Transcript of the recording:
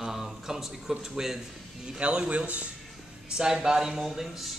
Comes equipped with the alloy wheels, side body moldings.